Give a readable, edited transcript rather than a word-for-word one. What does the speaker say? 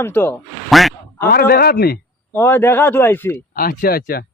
তো। আমারে দেখাত নি? ও, দেখাত আইছি। আচ্ছা, আচ্ছা।